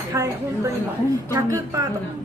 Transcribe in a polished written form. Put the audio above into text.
はい、本当にもう100%。